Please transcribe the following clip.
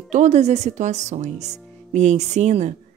Todas as situações. Me ensina.